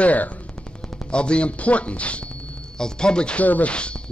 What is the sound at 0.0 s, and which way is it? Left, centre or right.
Speech, left.